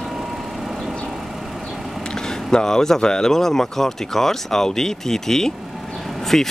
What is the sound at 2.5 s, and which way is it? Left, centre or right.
Speech, centre.